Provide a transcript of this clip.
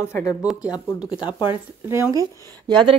Federal book की आप उर्दू किताब पढ़ रहे होंगे। याद।